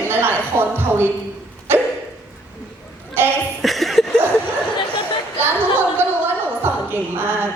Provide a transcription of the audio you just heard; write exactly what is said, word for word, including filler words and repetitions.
หลาย ๆ คนทวิตเอ้ย X แล้วทุกคนก็รู้ว่าหนูส่องเก่งมาก